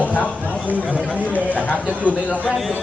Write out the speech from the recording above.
ครับ นะครับยังอยู่ในละแวกเดียว